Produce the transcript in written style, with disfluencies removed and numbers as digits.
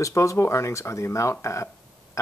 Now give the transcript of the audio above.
Disposable earnings are the amount